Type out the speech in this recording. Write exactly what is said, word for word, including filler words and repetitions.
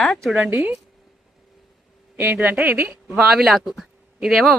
చూడండి, ఏంటిదంటే ఇది వావిలాకు. ఇదేమో.